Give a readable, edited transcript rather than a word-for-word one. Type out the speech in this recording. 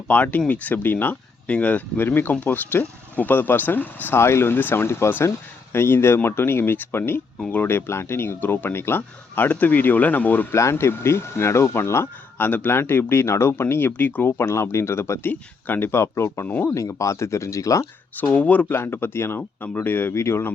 Potting mix எப்படின்னா, நீங்கள் vermi compost 30%, soil வந்து 70%, இந்த மட்டும் நீங்கள் மிக்ஸ் பண்ணி உங்களுடைய பிளான்ட்டை நீங்கள் க்ரோ பண்ணிக்கலாம். அடுத்த வீடியோவில் நம்ம ஒரு பிளான்ட் எப்படி நடவு பண்ணலாம், அந்த பிளான்ட்டை எப்படி நடவு பண்ணி எப்படி க்ரோ பண்ணலாம் அப்படின்றத பற்றி கண்டிப்பாக அப்லோட் பண்ணுவோம். நீங்கள் பார்த்து தெரிஞ்சுக்கலாம். ஸோ ஒவ்வொரு பிளான்ட்டை பற்றியான நம்மளுடைய வீடியோவில் நம்ம.